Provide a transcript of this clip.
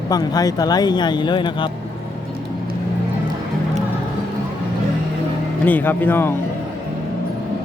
บั้งไฟตะไลใหญ่เลยนะครับ อันนี้ครับพี่น้อง